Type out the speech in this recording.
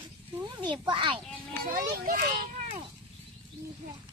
บีบก็ไอ้ แม่น โซลิงไง